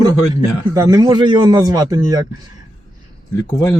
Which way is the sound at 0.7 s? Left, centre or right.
Centre.